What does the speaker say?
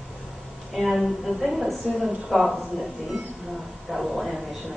And the thing that Susan thought was nifty, got a little animation.